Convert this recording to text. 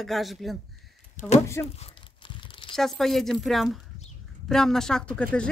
Багаж, блин. В общем, сейчас поедем прям на шахту КТЖ.